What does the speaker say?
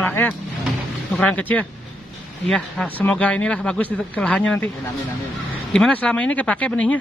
Ya, ukuran kecil. Iya, semoga inilah bagus di lahannya nanti. Amin, amin, amin. Gimana selama ini kepake benihnya?